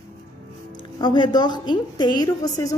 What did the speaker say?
Ao redor inteiro, vocês vão